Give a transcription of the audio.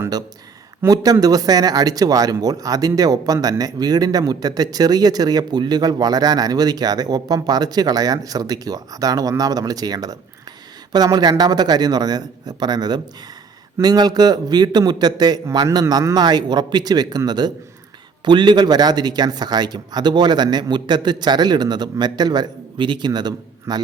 മുറ്റം ദിവസേന അടിച്ചു വാരുമ്പോൾ അതിന്റെ ഒപ്പം തന്നെ വീടിന്റെ മുറ്റത്തെ ചെറിയ ചെറിയ പുല്ലുകൾ വളരാൻ അനുവദിക്കാതെ ഒപ്പം പറിച്ചു കളയാൻ ശ്രദ്ധിക്കുക. അതാണ് ഒന്നാമത് നമ്മൾ ചെയ്യേണ്ടത്. ഇപ്പോൾ നമ്മൾ രണ്ടാമത്തെ കാര്യം എന്ന് പറയുന്നത്, നിങ്ങൾക്ക് വീട്ടുമുറ്റത്തെ മണ്ണ് നന്നായി ഉറപ്പിച്ച് വെക്കുന്നത് പുല്ലുകൾ വരാതിരിക്കാൻ സഹായിക്കും. അതുപോലെ തന്നെ മുറ്റത്ത് ചരലിടുന്നതും മെറ്റൽ വിരിക്കുന്നതും നല്ല.